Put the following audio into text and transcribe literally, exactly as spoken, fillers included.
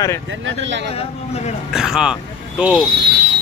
Generator लाना था। हाँ तो।